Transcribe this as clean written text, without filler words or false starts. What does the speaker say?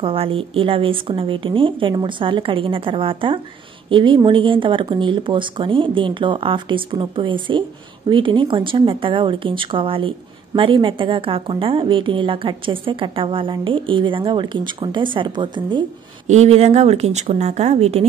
ఇలా వేసుకున్న వీటిని 2-3 సార్లు కడిగిన తర్వాత ఇవి మునిగేంత వరకు నీళ్లు పోసుకొని దీంట్లో half tea spoon ఉప్పు వేసి వీటిని కొంచెం మెత్తగా ఉడికించుకోవాలి. మరీ మెత్తగా కాకుండా వీటిని ఇలా కట్ చేస్తే కట్ అవ్వాలండి. ఈ విధంగా ఉడికించుకుంటే సరిపోతుంది. ఈ విధంగా ఉడికించుకున్నాక వీటిని